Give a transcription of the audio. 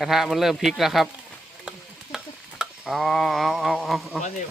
ระทะมันเริ่มพลิกแล้วครับ เอาเอาเอาเอาเอา